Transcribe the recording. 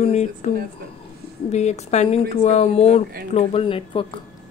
You need to be expanding to a more global network.